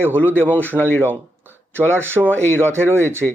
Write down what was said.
হলুদ এবং সোনালি রং। চলার সময় এই রথে রয়েছে।